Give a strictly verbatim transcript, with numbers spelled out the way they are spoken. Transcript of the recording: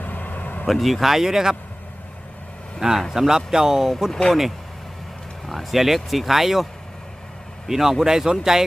เพิ่นสีขายอยู่เด้อครับ อ่าสำหรับเจ้าคุณโปนี่ อ่าเสียเล็กสีขายอยู่ พี่น้องผู้ใดสนใจ